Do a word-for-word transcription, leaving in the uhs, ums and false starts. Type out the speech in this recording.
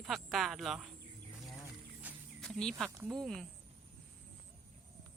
ผักกาดเหรอ อันนี้ผักบุ้ง